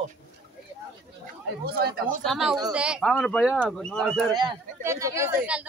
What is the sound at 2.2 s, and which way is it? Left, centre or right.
Speech, centre.